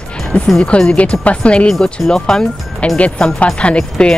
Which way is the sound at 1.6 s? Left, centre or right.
Centre.